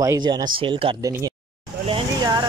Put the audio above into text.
जो है ना सेल कर देनी है। तो लें जी यार।